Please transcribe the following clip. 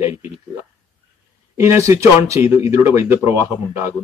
ഇരിക്കുക. ഇതിനെ switch on ചെയ്ത് ഇതിലൂടെ വൈദ്യുത പ്രവാഹം ഉണ്ടാകുന്നു.